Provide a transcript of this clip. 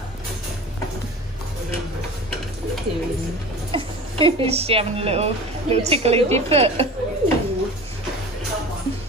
What are you doing? Is she having a little tickle of your foot? Ooh.